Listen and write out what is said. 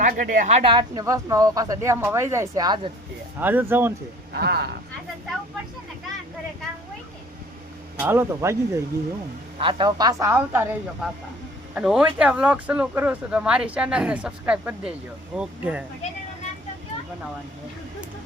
આગળ 8:30 ની બસમાં પાછા દેહમાં વહી જાય છે આજ જ તે. આજે જ જવાનું છે? હા. આજે જવું પડશે ને, કાં ઘરે કામ હોય ને. હાલો તો ભાગી જાય બીજું હું. હા, તો પાછા આવતા રહેજો પાછા. અને હું ત્યાં વ્લોગ ચાલુ કરું છું, તો મારી ચેનલને સબસ્ક્રાઇબ કરી દેજો. ઓકે. ચેનલનું નામ તો કયો. બનાવવાની છે.